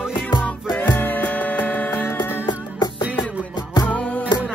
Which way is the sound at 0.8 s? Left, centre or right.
Left.